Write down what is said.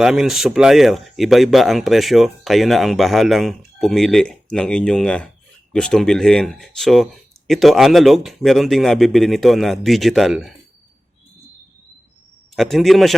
Maraming supplier, iba-iba ang presyo, kayo na ang bahalang pumili ng inyong gustong bilhin. So, ito analog, meron ding nabibili nito na digital. At hindi naman siya